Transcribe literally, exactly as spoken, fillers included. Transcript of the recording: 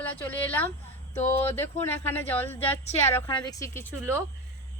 চলে এলাম। তো দেখুন এখানে জল যাচ্ছে, আর ওখানে দেখছি কিছু লোক।